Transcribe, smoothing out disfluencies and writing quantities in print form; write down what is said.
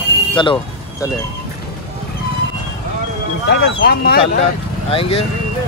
चलो चले, इंशाअल्लाह आएंगे।